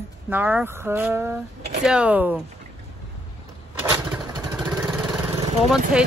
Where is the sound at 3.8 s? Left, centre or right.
Centre.